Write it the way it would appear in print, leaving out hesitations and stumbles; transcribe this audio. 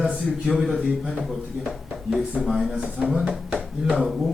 1 기역에다 대입하니까 어떻게? 2x-3은 1 나오고.